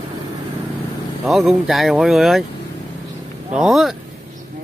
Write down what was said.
Đó, gung chài rồi mọi người ơi. Đó.